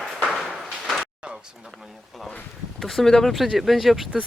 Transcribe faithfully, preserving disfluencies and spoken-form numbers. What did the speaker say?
W sumie dawno nie odpalałem. To w sumie dobrze będzie przetestować.